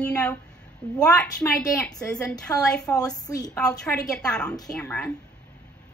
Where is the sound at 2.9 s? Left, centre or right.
Centre.